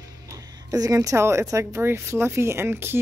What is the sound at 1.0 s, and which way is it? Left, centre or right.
Speech, right.